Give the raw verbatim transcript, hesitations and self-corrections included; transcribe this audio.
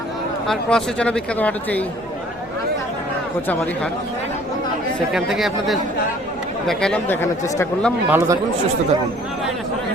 আর ক্রসের জন্য বিখ্যাত হাট হচ্ছে এই খোঁচাবাড়ি হাট। সেখান থেকে আপনাদের দেখালাম, দেখানোর চেষ্টা করলাম। ভালো থাকুন, সুস্থ থাকুন।